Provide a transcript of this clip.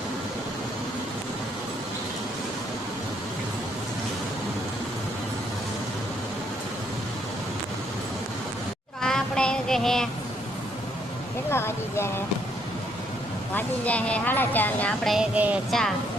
આપણે આવી ગઈ છે, કેટલા વાગી ગયા છે? વાગી ગયા છે 4:30 ને આપણે આવી ગઈ ચા.